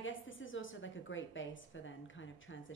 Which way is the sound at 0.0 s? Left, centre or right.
Left.